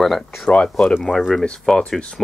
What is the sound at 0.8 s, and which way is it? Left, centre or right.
Speech, left.